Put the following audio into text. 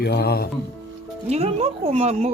야. 이걸 먹고 뭐.